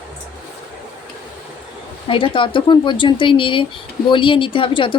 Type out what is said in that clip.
এটা ততক্ষণ পর্যন্তই নেড়ে গলিয়ে নিতে হবে যত।